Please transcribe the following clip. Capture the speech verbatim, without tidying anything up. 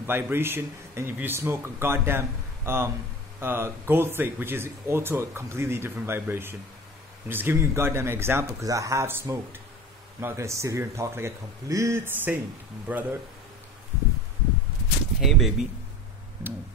Vibration than if you smoke a goddamn um, uh, gold flake, which is also a completely different vibration. I'm just giving you a goddamn example because I have smoked. I'm not gonna sit here and talk like a complete saint, brother. Hey, baby. Mm.